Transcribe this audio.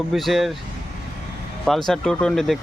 24-এর Pulsar 220।